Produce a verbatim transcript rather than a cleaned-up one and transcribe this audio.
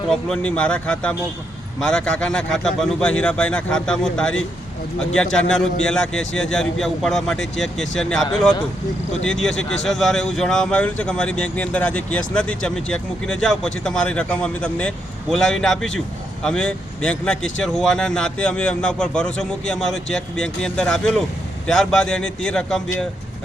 Crop લોનની મારા ખાતામાં, મારા કાકાના ખાતા ભનુભાઈ હીરાભાઈના ખાતામાં તારીખ અગિયાર ચારના રોજ બે લાખ એંસી હજાર રૂપિયા ઉપાડવા માટે ચેક કેશિયરને આપેલો હતો. તો તે દિવસે કેશિયર દ્વારા એવું જણાવવામાં આવેલું છે કે અમારી બેંકની અંદર આજે કેશ નથી, તમે ચેક મૂકીને જાઓ, પછી તમારી રકમ અમે તમને બોલાવીને આપીશું. અમે બેંકના કેશિયર હોવાના નાતે અમે એમના ઉપર ભરોસો મૂકી અમારો ચેક બેંકની અંદર આપેલો. ત્યારબાદ એણે તે રકમ બે.